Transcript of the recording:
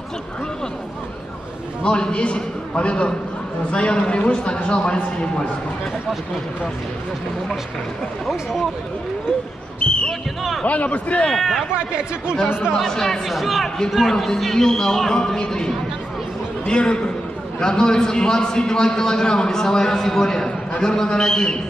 0-10. Победу за явным преимуществом одержал борец синий пояс. Ваня, быстрее! Давай, 5 секунд осталось. Егоров Даниил, Наумов Дмитрий. Готовится 22 килограмма, весовая категория. Ковер номер 1.